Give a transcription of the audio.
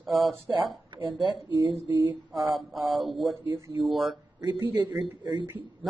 step, and that is the what if your repeat.